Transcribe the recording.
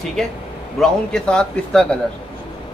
ठीक है, ब्राउन के साथ पिस्ता कलर।